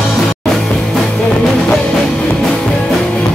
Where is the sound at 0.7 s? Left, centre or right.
Centre.